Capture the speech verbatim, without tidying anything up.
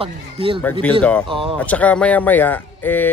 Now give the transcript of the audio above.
Pag-build. Pag-build, oh. Oo. At saka maya-maya, eh,